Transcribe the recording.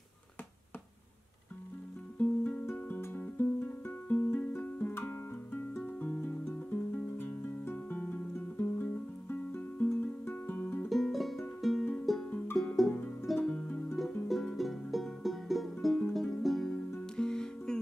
(no speech)